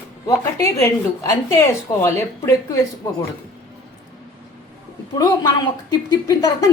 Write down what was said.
1, 2 అంతే వేసుకోవాలి, ఎప్పుడు ఎక్కువ వేసుకోకూడదు. ఇప్పుడు మనం ఒక తిప్పిన తర్వాత.